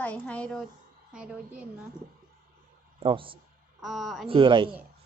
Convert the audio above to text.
ส่ไฮโดรเจนนะ เอา อันนี้ คืออะไร